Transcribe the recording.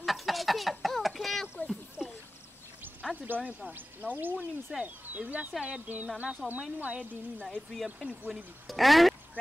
Seesei woka akɔsi sɛn? Auntie Doreen pa, na wonim sɛ ewiase ayɛ den no anaasɛ ɔman no mu ayɛ den no nyinaa ɛfiri yɛn mpanimfoɔ no bi. Hwɛ.